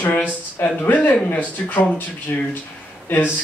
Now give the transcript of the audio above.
Interest and willingness to contribute is